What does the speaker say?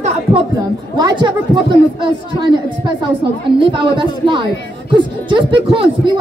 That a problem? Why do you have a problem with us trying to express ourselves and live our best life? Because just because we